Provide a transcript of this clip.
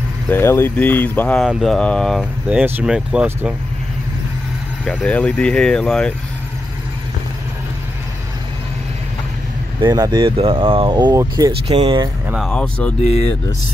The LEDs behind the instrument cluster. Got the LED headlights. Then I did the oil catch can, and I also did the